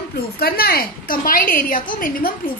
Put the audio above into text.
Prove करना है, combined area को मिनिमम प्रूव।